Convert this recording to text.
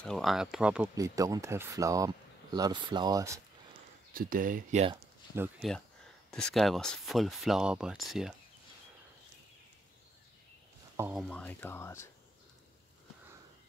So I probably don't have a lot of flowers today. Yeah, look here. This guy was full of flower buds here. Oh my god.